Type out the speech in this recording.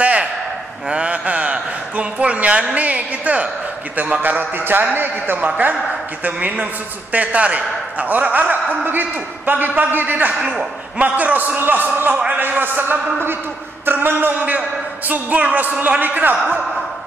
Teh. Kumpul nyane kita. Kita makan roti canai, kita makan, kita minum susu teh tarik. Orang Arab pun begitu. Pagi-pagi dia dah keluar. Maka Rasulullah SAW pun begitu. Termenung dia. Sugul Rasulullah ni kenapa?